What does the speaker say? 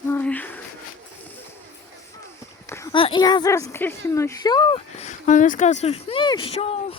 А я зараз крихіну що? Вони скажуть, ну що?